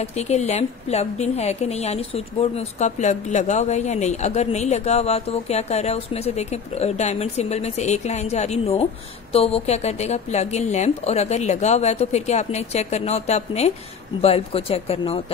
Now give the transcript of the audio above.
लगती है कि लैंप प्लग्ड इन है कि नहीं, यानी स्विच बोर्ड में उसका प्लग लगा हुआ है या नहीं। अगर नहीं लगा हुआ तो वो क्या कर रहा है, उसमें से देखें डायमंड सिंबल में से एक लाइन जा रही नो, तो वो क्या कर देगा plug in lamp. और अगर लगा हुआ है तो फिर क्या आपने चेक करना होता है, अपने बल्ब को चेक करना होता है।